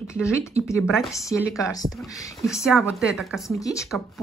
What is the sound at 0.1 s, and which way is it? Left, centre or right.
Speech, centre.